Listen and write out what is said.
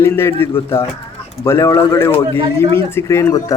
ಎಲ್ಲಿಂದ ಹಿಡ್ದಿದ್ ಗೊತ್ತಾ? ಬಲೆ ಒಳಗಡೆ ಹೋಗಿ ಈ ಮೀನು ಸಿಕ್ಕರೆ ಏನು ಗೊತ್ತಾ?